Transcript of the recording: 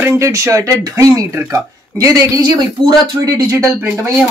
Printed shirt है 2.5 metre का। ये देख लीजिए भाई, पूरा 3D digital print में ये।